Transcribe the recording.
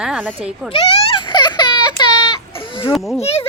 అలా చేయకూడదు.